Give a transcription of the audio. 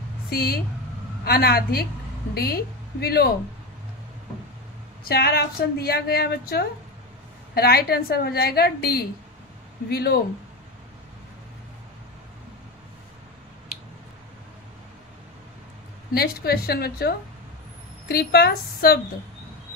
सी अनाधिक, D विलोम। चार option दिया गया बच्चों, राइट आंसर हो जाएगा डी विलोम। नेक्स्ट क्वेश्चन बच्चों, कृपा शब्द।